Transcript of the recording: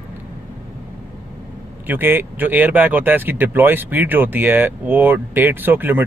क्योंकि जो एयरबैग होता है इसकी डिप्लॉय स्पीड जो होती है वो 150 किलोमीटर।